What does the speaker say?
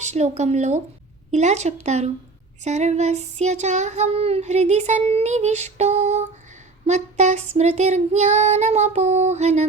శ్లోకంలో ఇలా చెప్తారు. సర్వస్య చాహం హృది సన్నివిష్టో మత్త స్మృతిర్జ్ఞానమపోహనం.